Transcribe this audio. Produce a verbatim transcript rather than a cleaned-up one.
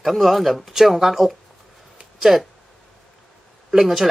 咁佢可能就將嗰間屋即係拎咗出嚟。